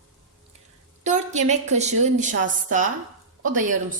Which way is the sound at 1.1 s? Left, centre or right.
Right.